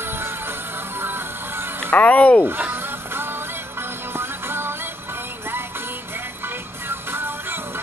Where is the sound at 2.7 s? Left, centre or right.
Right.